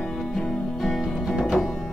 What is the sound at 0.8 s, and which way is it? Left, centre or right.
Music, centre.